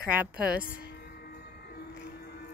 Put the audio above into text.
Crab pose.